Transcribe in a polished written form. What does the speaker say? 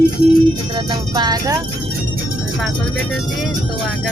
ઋતુરાજના પપ્પા આગળ, અમે પાછળ બેઠા છીએ. તો આગળ.